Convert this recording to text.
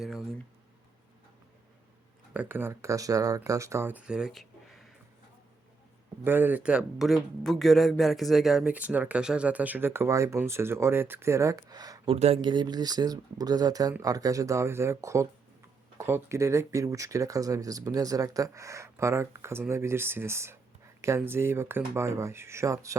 Geri alayım. Bakın arkadaşlar, arkadaş davet ederek. Böylelikle bu görev merkeze gelmek için arkadaşlar, zaten şurada Kwai bonus yazıyor. Oraya tıklayarak buradan gelebilirsiniz. Burada zaten arkadaşlar davet ederek kod girerek 1,5 lira kazanabilirsiniz. Bunu yazarak da para kazanabilirsiniz. Kendinize iyi bakın. Bay bay. Şu an.